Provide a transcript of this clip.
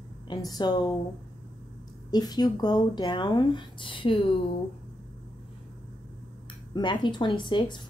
And so if you go down to Matthew 26,